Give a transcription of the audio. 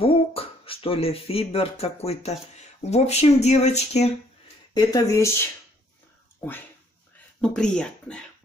Бук, что ли, фибер какой-то. В общем, девочки, эта вещь, ой, ну, приятная.